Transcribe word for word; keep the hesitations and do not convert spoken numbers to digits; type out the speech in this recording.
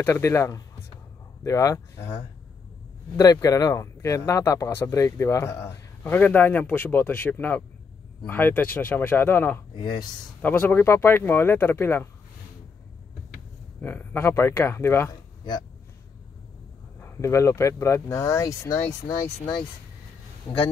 Letter D lang. Di ba? Aha. Drive ka na, no? Kaya nakatapak ka sa brake, di ba? Ah, ah. Ang kagandahan niyan, push button shift na. Mhm. High tech na siya masyado, ano? Yes. Tapos sa pag ipapark mo, letter P lang. Nakapark ka, di ba? Yeah. Di ba lupit, Brad? Nice, nice, nice, nice. Ang ganda.